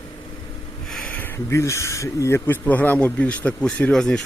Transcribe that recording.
Більш якусь програму більш таку серйознішу.